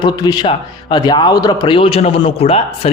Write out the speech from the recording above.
ಪೃಥ್ವಿ ಶಾ ಅದ್ಯಾವುದರ ಪ್ರಯೋಜನವನ್ನು ಕೂಡ.